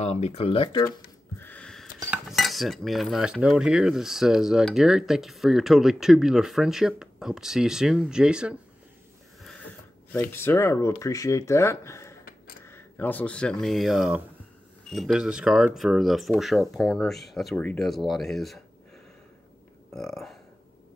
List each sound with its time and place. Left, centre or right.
0.0 s speech: left
1.4 s a sound: centre
2.0 s cutlery: centre
9.4 s a sound: centre
10.3 s speech: centre
14.9 s cutlery: centre
19.9 s burping: centre